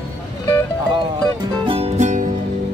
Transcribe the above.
(no speech)